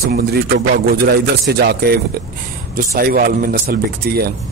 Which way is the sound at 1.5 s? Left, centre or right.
Right.